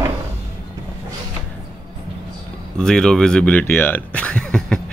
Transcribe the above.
Zero visibility आज।